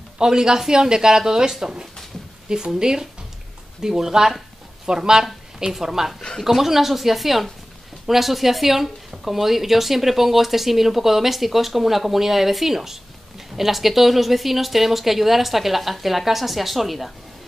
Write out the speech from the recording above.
Obligación de cara a todo esto: difundir, divulgar, formar e informar. Y como es una asociación, como yo siempre pongo este símil un poco doméstico, es como una comunidad de vecinos, en las que todos los vecinos tenemos que ayudar hasta que la casa sea sólida.